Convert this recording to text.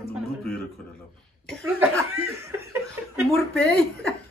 Blueberry khona lapha. Murbey.